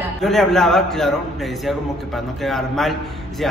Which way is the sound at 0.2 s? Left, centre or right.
Centre.